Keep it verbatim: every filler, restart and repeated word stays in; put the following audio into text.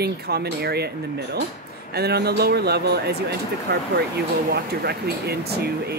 Common area in the middle. And then on the lower level, as you enter the carport, you will walk directly into a